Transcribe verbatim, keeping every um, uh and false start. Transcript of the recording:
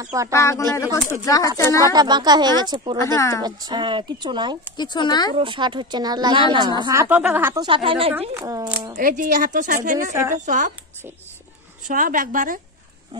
পাটা দেখো সোজা হচ্ছে না, পাটা বাঁকা হয়ে গেছে পুরো, দেখতে পাচ্ছি। হ্যাঁ, কিছু নাই, কিছু নাই, পুরো শার্ট হচ্ছে না, না না, হাতও হাতও সাট হয় না, এই যে এই যে হাতও সাট হয় না, এটা সব সব একবারে।